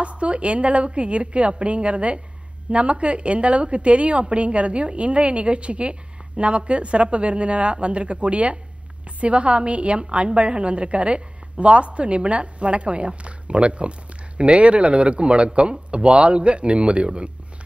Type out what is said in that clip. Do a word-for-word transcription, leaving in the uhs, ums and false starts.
வாஸ்து எந்த அளவுக்கு இருக்கு அப்படிங்கறது நமக்கு எந்த அளவுக்கு தெரியும் அப்படிங்கிறதையும் இன்றைய நிகழ்ச்சிக்கு நமக்கு சிறப்பு விருந்தினராக வந்திருக்கக்கூடிய சிவகாமி எம் அன்பழகன் வந்திருக்காரு, வாஸ்து நிபுணர். வணக்கம் ஐயா. வணக்கம் நேயர்கள் அனைவருக்கும் வணக்கம். வாழ்க நிம்மதியுடன்.